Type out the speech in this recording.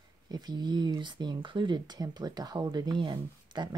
If you use the included template to hold it in, that